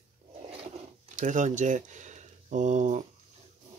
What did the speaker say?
그래서 이제